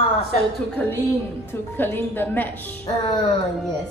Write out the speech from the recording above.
So to clean the mesh. Yes.